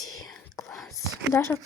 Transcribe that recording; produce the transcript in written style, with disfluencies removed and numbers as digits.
Клас. Даша.